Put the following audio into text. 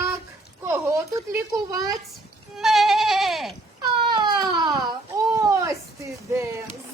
Кого тут лікувати? Ме. А, ось ти де.